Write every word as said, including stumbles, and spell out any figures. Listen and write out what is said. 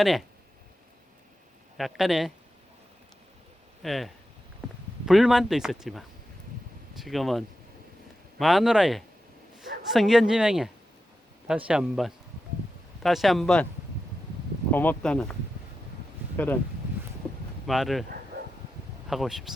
약간의 약간의 예, 불만도 있었지만 지금은 마누라의 성견지명에 다시 한번 다시 한번 고맙다는 그런 말을 하고 싶습니다.